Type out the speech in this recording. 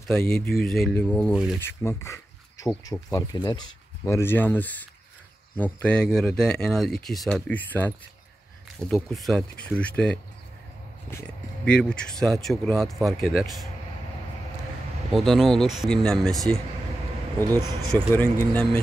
750 Volvo ile çıkmak çok çok fark eder. Varacağımız noktaya göre de en az 2 saat, 3 saat, o 9 saatlik sürüşte 1,5 saat çok rahat fark eder. O da ne olur? Dinlenmesi olur. Şoförün dinlenmesi.